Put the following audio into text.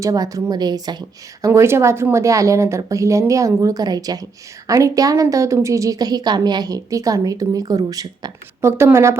बाथरूममध्ये यायचं आहे. आंघोळीच्या बाथरूममध्ये आल्यानंतर पहिल्यांदा आंघोळ करायची आहे आणि त्यानंतर तुमची जी काही कामे आहे ती कामे तुम्ही करू शकता. फक्त मनापासून.